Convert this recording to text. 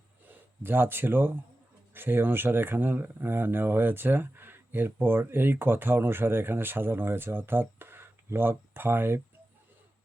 যা ছিল সেই অনুসারে এখানে নেওয়া হয়েছে। এরপর এই কথা অনুসারে এখানে সাজানো হয়েছে, অর্থাৎ লগ 5।